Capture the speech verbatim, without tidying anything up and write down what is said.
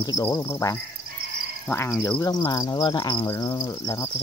Chiếc đũa luôn các bạn. Nó ăn dữ lắm mà nó nó ăn rồi nó là nó.